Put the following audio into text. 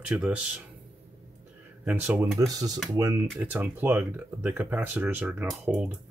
To this. And so when it's unplugged, the capacitors are going to hold.